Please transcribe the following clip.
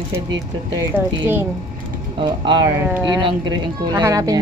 Siya dito, 13. 13. O, R. Yun ang gray, ang kulay Hahanapin niya.